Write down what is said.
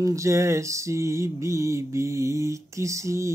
जैसी बीबी किसी।